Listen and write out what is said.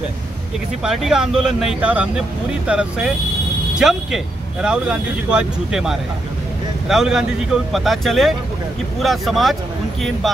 ये किसी पार्टी का आंदोलन नहीं था और हमने पूरी तरह से जम के राहुल गांधी जी को आज जूते मारे हैं। राहुल गांधी जी को भी पता चले कि पूरा समाज उनकी इन।